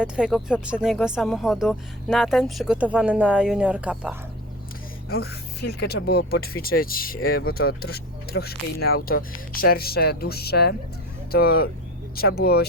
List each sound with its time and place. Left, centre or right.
0.0 s speech: centre
5.0 s speech: left